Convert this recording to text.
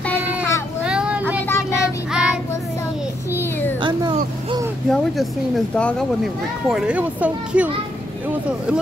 Baby cat was, I mean, that baby dog was so cute. I know. Y'all were just seeing this dog. I wasn't even recording. It was so cute. It looked